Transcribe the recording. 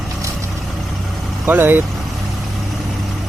ก็เลย